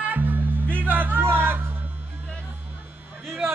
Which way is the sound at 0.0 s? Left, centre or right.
Right.